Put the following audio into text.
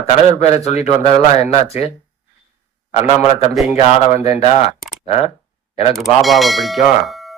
தலைவர் பேரை சொல்லிட்டு வந்ததெல்லாம் என்னாச்சு? அண்ணாமலை தம்பி இங்க ஆட வந்தேன்டா, எனக்கு பாபாவை பிடிக்கும்.